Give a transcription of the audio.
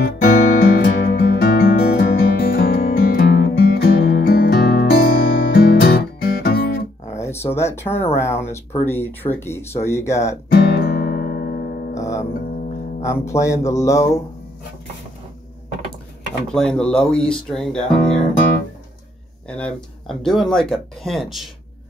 All right, so that turnaround is pretty tricky. So you got, I'm playing the low E string down here, and I'm doing like a pinch.